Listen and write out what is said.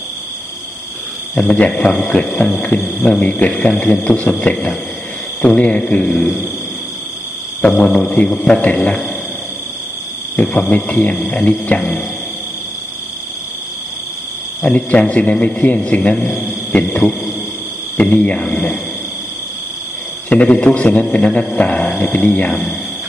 อันมาจากความเกิดตั้งขึ้นเมื่อมีเกิดตั้งขึ้นทุกข์สมแตกดับ ตรงนี้คือ ประมวลที่พระไตรลักษณ์ คือความไม่เที่ยงอนิจจัง อนิจจังสิ่งใดไม่เที่ยงสิ่งนั้นเป็นทุกข์ เป็นนิยามนะ สิ่งใดเป็นทุกข์สิ่งนั้นเป็นอนัตตาเนี่ยเป็นนิยาม